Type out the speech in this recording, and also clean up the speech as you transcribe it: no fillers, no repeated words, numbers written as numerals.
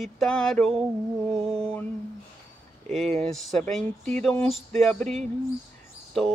Ese 22 de abril.